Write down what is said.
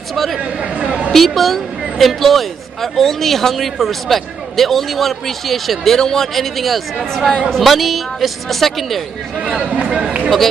That's about it. People, employees, are only hungry for respect. They only want appreciation. They don't want anything else. That's right. Money is secondary. Okay?